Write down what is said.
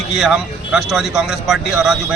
किए हम राष्ट्रवादी कांग्रेस पार्टी और राजू।